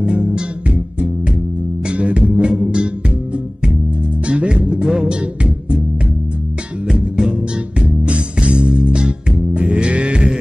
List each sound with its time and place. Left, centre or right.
0.0 s music: right
1.9 s music: right
4.3 s music: right
6.9 s music: centre
7.8 s music: right